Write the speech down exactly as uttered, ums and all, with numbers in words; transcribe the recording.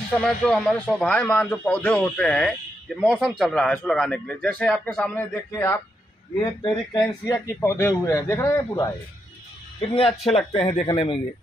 इस समय जो हमारे शोभायमान जो पौधे होते हैं, ये मौसम चल रहा है इसको लगाने के लिए। जैसे आपके सामने देखिए आप, ये पेरिकेंसिया के पौधे हुए हैं, देख रहे हैं पूरा, ये कितने अच्छे लगते हैं देखने में ये।